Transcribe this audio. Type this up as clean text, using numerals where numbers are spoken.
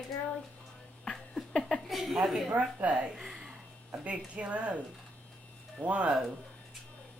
Girlie. Happy birthday. A big 10-0. 1-0.